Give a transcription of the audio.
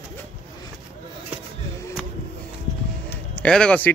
ଏ ଦେଖ।